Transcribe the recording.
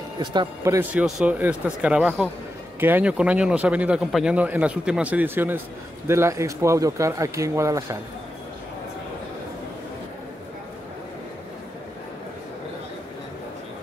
Está precioso este escarabajo que año con año nos ha venido acompañando en las últimas ediciones de la Expo Audiocar aquí en Guadalajara.